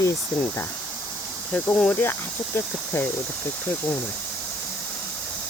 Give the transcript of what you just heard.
있습니다. 계곡물이 아주 깨끗해요. 이렇게 계곡물.